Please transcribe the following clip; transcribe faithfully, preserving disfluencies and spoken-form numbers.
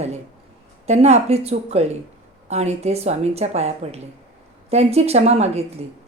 झाले. त्यांना आपली चूक कळली आणि ते स्वामींच्या पाया पडले. त्यांची क्षमा मागितली.